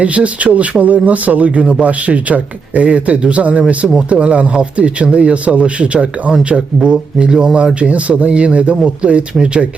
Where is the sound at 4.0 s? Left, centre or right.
Right.